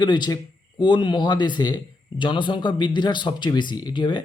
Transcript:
রয়েছে কোন মহাদেশে জনসংখ্যা বৃদ্ধির হার সবচেয়ে বেশি? এটি হবে।